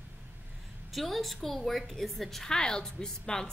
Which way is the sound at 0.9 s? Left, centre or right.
Centre.